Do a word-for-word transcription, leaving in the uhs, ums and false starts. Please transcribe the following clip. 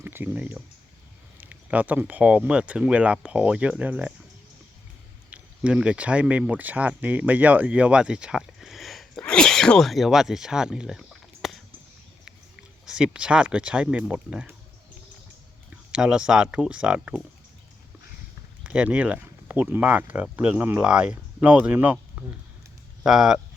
จริงนะโยม เราต้องพอเมื่อถึงเวลาพอเยอะแล้วแหละ เงินก็ใช้ไม่หมดชาตินี้ ไม่เยาเยาว่าติชาติ อย่าว่าแต่ชาตินี้เลย สิบชาติก็ใช้ไม่หมดนะ เอาละสาธุสาธุ แค่นี้แหละ พูดมากก็เปลืองน้ำลายนอกจากนี้เนาะ แต่